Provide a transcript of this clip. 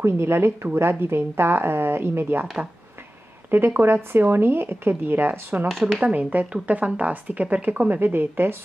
Quindi la lettura diventa immediata. Le decorazioni, che dire, sono assolutamente tutte fantastiche perché, come vedete,